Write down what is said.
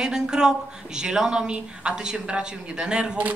Jeden krok, zielono mi, a ty się, bracie, nie denerwuj.